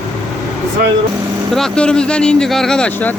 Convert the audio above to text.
Traktörümüzden indik arkadaşlar.